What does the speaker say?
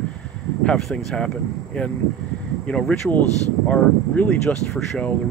have things happen. And, you know, rituals are really just for show.